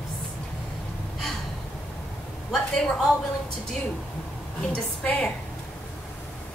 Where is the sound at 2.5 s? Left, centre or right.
Centre.